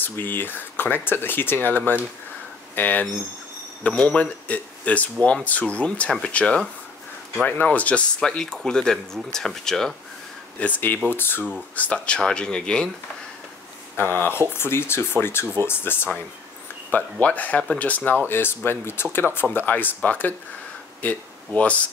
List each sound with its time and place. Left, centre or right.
0.0 s speech: left; by 9.9 s centre
10.6 s speech: left
11.7 s speech: centre
14.1 s speech: left
16.9 s speech: left
21.5 s speech: centre